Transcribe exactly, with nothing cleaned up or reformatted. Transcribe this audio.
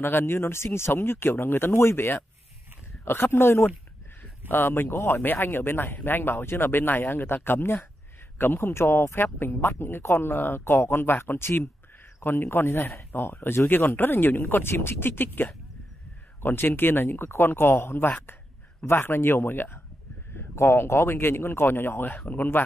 Là gần như nó sinh sống như kiểu là người ta nuôi vậy ạ, ở khắp nơi luôn. À, mình có hỏi mấy anh ở bên này, mấy anh bảo chứ là bên này người ta cấm nhá, cấm không cho phép mình bắt những cái con cò, con vạc, con chim, con những con như này này. Đó, ở dưới kia còn rất là nhiều những con chim chích chích chích kìa. Còn trên kia là những cái con cò, con vạc. Vạc là nhiều mọi người ạ. Cò cũng có bên kia những con cò nhỏ nhỏ kìa, còn con vạc.